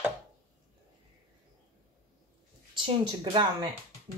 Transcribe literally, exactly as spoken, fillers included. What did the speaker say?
cinci grame.